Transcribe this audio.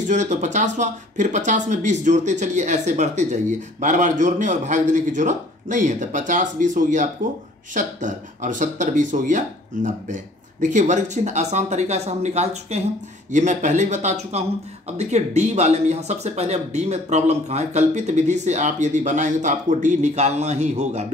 जोड़े तो 50 हुआ, फिर 50 में 20 जोड़ते चलिए, ऐसे बढ़ते जाइए, बार बार जोड़ने और भाग देने की जरूरत नहीं है। तो 50 20 हो गया आपको 70 और 70 20 हो गया 90। देखिए वर्ग चिन्ह आसान तरीका से हम निकाल चुके हैं, ये मैं पहले ही बता चुका हूं। अब देखिए डी वाले में यहाँ सबसे पहले अब डी में प्रॉब्लम कहाँ है, कल्पित विधि से आप यदि बनाएंगे तो आपको डी निकालना ही होगा।